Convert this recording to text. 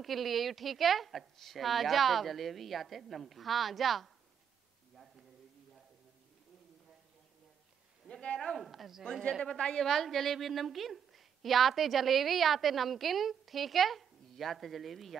के लिए, ठीक है? अच्छा। हाँ, या ते जलेबी या ते नमकीन। हाँ, जा। या ते जलेबी या ते नमकीन। ये कह रहा हूँ, कौन से ते बताइए भाल, जलेबी नमकीन? या ते जलेबी या ते नमकीन, ठीक है? या ते जलेबी।